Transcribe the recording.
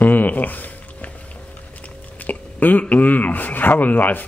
Have a nice.